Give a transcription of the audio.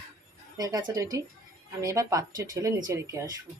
হয়ে গেছে রেডি। আমি এবার পাত্রে ঢেলে নিচে রেখে আসবো।